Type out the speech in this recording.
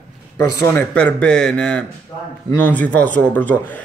Persone per bene, non si fa solo per soldi.